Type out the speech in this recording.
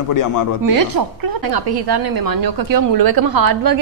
පොඩි අමාරුවක් මේ චොක්ලට්. දැන් අපි හිතන්නේ මේ මඤ්ඤොක්ක කිව්ව මුළු එකම හාඩ් වගේ.